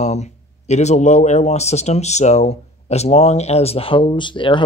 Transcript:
It is a low air loss system, so as long as the air